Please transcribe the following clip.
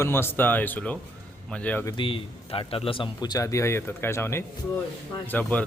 पण मस्त आहे सुलो, म्हणजे अगदी ताटातला संपूच्या आधी हे येतात. काय श्रावणी? जबरदस्त.